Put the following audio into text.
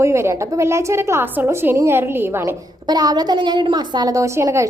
പോയി വരിക കേട്ടോ. അപ്പോൾ വെള്ളിയാഴ്ച വരെ ക്ലാസ് ഉള്ളൂ, ശനി ഞായർ ലീവാണ്. അപ്പോൾ രാവിലെ തന്നെ ഞാനൊരു മസാല ദോശയാണ് കഴിച്ചത്.